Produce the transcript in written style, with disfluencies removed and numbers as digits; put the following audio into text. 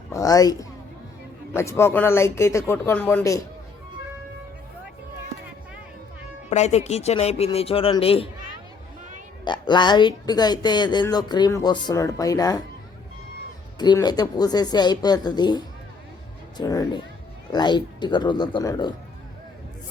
Bye. మర్చిపోకుండా like అయితే కొట్టుకొని పోండి. ఇప్పుడైతే కిచెన్ అయిపోయింది చూడండి. లైట్గా అయితే ఏదేందో క్రీమ్ పోస్తున్నాడు పైన. క్రీమ్ అయితే పూసేసి అయిపోతుంది చూడండి. లైట్గా రుద్దుతున్నాడు.